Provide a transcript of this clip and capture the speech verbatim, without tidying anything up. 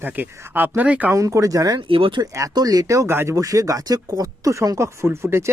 থাকে। আপনারাই কাউন্ট করে জানান এবছর এত লেটেও গাছ বসিয়ে গাছে কত সংখ্যক ফুল ফুটেছে।